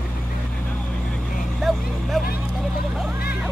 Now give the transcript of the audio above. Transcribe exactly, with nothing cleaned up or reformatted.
Boat, boat, better, better, boat.